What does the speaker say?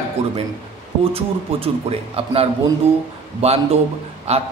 করবেন প্রচুর প্রচুর করে আপনার বন্ধু বান্ধব।